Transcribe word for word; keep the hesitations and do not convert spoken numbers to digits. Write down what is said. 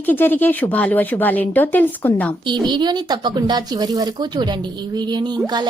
జరిగే శుభాలు అశుభాలేంటో తెలుసుకుందాం. ఈ వీడియోని తప్పకుండా చివరి వరకు చూడండి. ఈ వీడియోని ఇంకా.